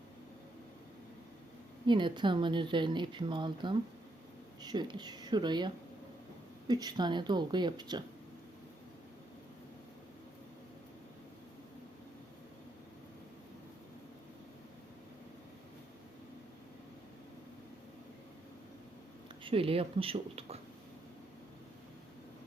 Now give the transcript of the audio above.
Yine tığımın üzerine ipimi aldım. Şöyle şuraya 3 tane dolgu yapacağım. Şöyle yapmış olduk.